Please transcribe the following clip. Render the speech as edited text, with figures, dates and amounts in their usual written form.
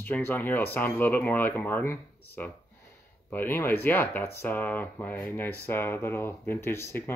Strings on here, it'll sound a little bit more like a Martin. So, but anyways, yeah, that's my nice little vintage Sigma.